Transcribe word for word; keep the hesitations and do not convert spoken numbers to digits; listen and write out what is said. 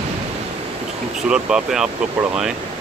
कुछ खूबसूरत बातें आपको पढ़वाएं।